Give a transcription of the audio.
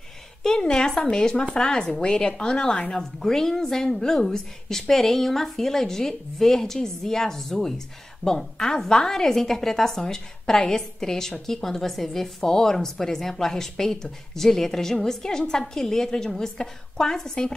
E nessa mesma frase, waited on a line of greens and blues, esperei em uma fila de verdes e azuis. Bom, há várias interpretações para esse trecho aqui, quando você vê fóruns, por exemplo, a respeito de letras de música, e a gente sabe que letra de música quase sempre